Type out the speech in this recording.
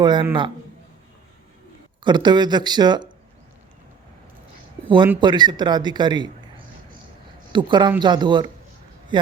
डोळ्यांना कर्तव्यदक्ष वन परिक्षेत्र अधिकारी तुकाराम जाधवर.